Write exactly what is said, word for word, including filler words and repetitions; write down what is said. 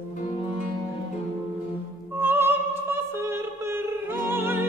Und was er bereitet.